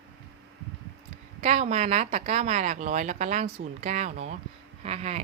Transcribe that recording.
9 มานะ แต่9มาหลักร้อยแล้วก็ล่าง 09 เนาะ55